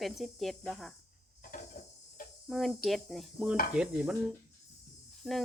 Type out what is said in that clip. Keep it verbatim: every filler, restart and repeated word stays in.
เป็นสิบเจ็ดบ่ค่ะหมื่นเจ็ดนี่ หมื่นเจ็ดนี่มัน หนึ่ง